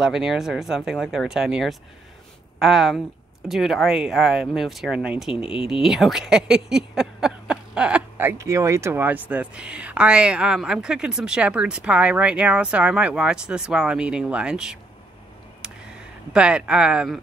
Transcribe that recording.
11 years or something like that, or 10 years. Dude, I moved here in 1980, okay? I can't wait to watch this. I'm cooking some shepherd's pie right now, so I might watch this while I'm eating lunch. But